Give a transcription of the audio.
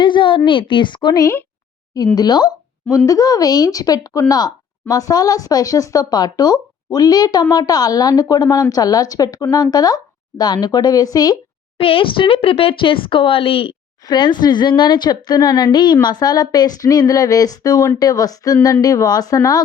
జార్ని తీసుకొని ఇందులో ముందుగా వేయించి పెట్టుకున్న మసాలా స్పైసెస్తో పాటు ఉల్లి, టమాటా, అల్లాన్ని కూడా మనం చల్లార్చి పెట్టుకున్నాం కదా, దాన్ని కూడా వేసి పేస్ట్ని ప్రిపేర్ చేసుకోవాలి. ఫ్రెండ్స్, నిజంగానే చెప్తున్నానండి, ఈ మసాలా పేస్ట్ని ఇందులో వేస్తూ ఉంటే వస్తుందండి వాసన.